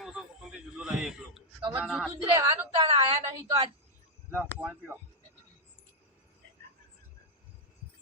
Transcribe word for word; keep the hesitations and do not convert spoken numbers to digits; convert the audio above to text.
હું તો કુટુંબથી જુદો રહે એકલો. હવે જુદું જ રહેવાનું તાણ, આયા નહીં તો આજ. લો, પાણી પીવો.